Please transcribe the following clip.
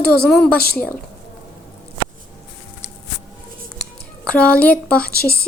Hadi o zaman başlayalım. Kraliyet Bahçesi.